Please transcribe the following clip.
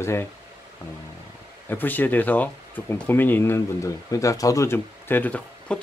요새 FC에 대해서 조금 고민이 있는 분들, 그러니까 저도 좀